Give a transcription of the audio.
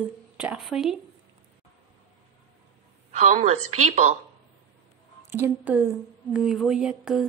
Trả phí. Homeless people. Danh từ, người vô gia cư.